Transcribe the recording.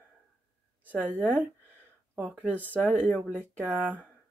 säger och visar i olika.